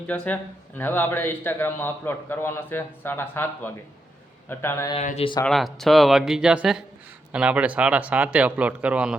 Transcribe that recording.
ગયો છે અને હવે આપણે ઇન્સ્ટાગ્રામમાં અપલોડ કરવાનો છે 7:30 વાગે. અટાણે હજી 6:30 વાગી જશે અને આપણે 7:30એ અપલોડ કરવાનો.